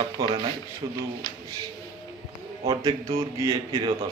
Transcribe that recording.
করে নাই, শুধু অর্ধেক দূর গিয়ে ফেরত।